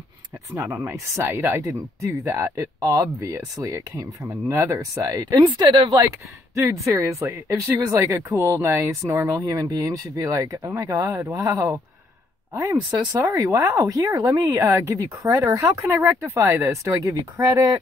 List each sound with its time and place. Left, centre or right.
0.8 s speech: right
6.5 s speech: right
13.3 s speech: right